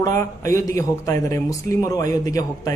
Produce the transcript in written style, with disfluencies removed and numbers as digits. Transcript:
ಕೂಡ ಅಯೋಧ್ಯೆಗೆ ಹೋಗ್ತಾ ಇದ್ದಾರೆ, ಮುಸ್ಲಿಮರು ಅಯೋಧ್ಯೆಗೆ ಹೋಗ್ತಾ.